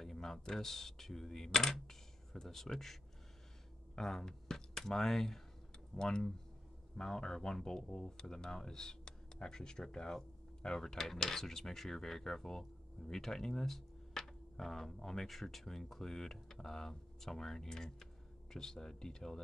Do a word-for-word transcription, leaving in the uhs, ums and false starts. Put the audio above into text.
You mount this to the mount for the switch. Um, my one mount or one bolt hole for the mount is actually stripped out. I over tightened it, so just make sure you're very careful when retightening this. Um, I'll make sure to include um, somewhere in here just a detailed